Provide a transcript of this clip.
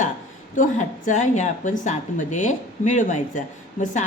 तो हातचा ह्या आपण 7मध्ये मिळवायचा. मग 7.